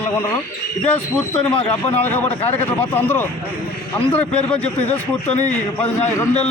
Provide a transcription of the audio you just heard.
ఉన్నారు. ఇదే స్ఫూర్తితోని మాకు 74 కాబట్టి కార్యకర్తలు మొత్తం అందరూ పేరు పేరు చెప్తూ ఇదే స్ఫూర్తితోని 2 నెలలు.